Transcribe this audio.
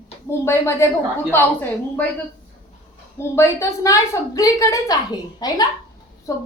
मुंबईमध्ये भरपूर पाऊस आहे. मुंबईतच नाही, सगळीकडेच आहे, है ना?